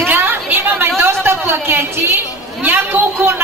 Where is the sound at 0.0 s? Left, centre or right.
Right.